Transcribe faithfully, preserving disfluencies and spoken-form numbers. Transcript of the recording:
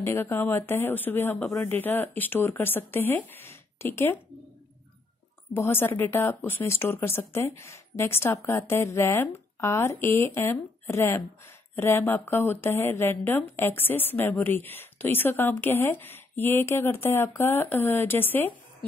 का काम आता है, उसमें भी हम अपना डेटा स्टोर कर सकते हैं, ठीक है। बहुत सारा डेटा आप उसमें स्टोर कर सकते हैं। नेक्स्ट आपका आता है RAM, R A M RAM. RAM आपका होता है random access memory. तो इसका काम क्या है, ये क्या करता है आपका, जैसे।